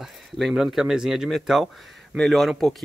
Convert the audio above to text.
Lembrando que a mesinha de metal melhora um pouquinho.